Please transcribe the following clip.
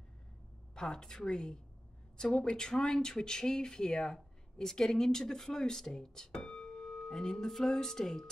Part 3. So what we're trying to achieve here is getting into the flow state. And in the flow state,